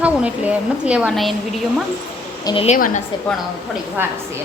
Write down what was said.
ખાવું ને એટલે નથી લેવાના એને વિડીયોમાં, એને લેવાના છે પણ થોડીક વાર છે.